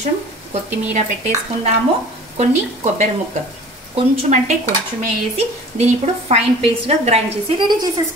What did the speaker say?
కొంచెం కొత్తిమీర పెట్టేసుకుందాము. కొన్ని కొబ్బరి ముక్కలు కొంచెం అంటే కొంచెమే వేసి దీన్ని ఇప్పుడు ఫైన్ పేస్ట్గా గ్రైండ్ చేసి రెడీ చేసేసుకుందాం.